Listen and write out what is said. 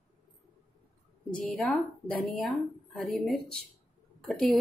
जीरा, धनिया, हरी मिर्च, कटी हुई।